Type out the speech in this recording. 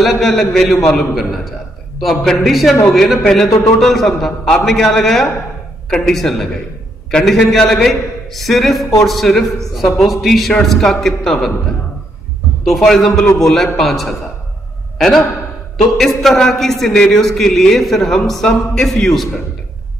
अलग अलग वैल्यू मालूम करना चाहते हैं। तो अब कंडीशन हो गई ना, पहले तो टोटल सम था, आपने क्या लगाया? कंडीशन लगाई। कंडीशन क्या लगाई? सिर्फ और सिर्फ suppose T shirts का कितना बनता है, तो फॉर एग्जांपल वो बोला है 5000, है ना। तो इस तरह की सिनेरियोज के लिए फिर हम सम if use करते हैं।